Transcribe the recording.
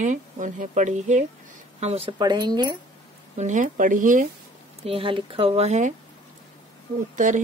उन्हें पढ़िए, हम उसे पढ़ेंगे, उन्हें पढ़िए। तो यहाँ लिखा हुआ है उत्तर।